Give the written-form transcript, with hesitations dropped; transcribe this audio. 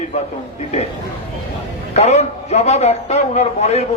নির্বাচন দিতে। কারণ জবাব একটা, ওনার বরের।